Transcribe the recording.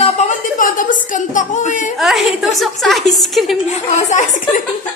Pa man, di ba? Tapos kanta ko eh. Ay, tusok sa ice cream. Oh, sa ice cream.